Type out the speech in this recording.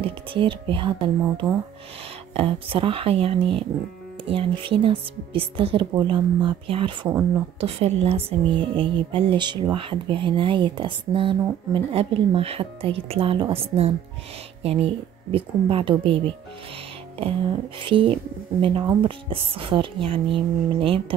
كتير بهذا الموضوع. بصراحة يعني في ناس بيستغربوا لما بيعرفوا انه الطفل لازم يبلش الواحد بعناية أسنانه من قبل ما حتى يطلع له أسنان، يعني بيكون بعده بيبي. في من عمر الصفر، يعني من إمتى.